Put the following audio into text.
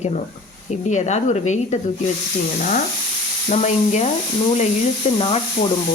இப்படி ஏதாவது ஒரு வெயிட்டை தூக்கி வச்சிட்டிங்கன்னா நம்ம இங்கே நூலை இழுத்து நாட் போடும்போது.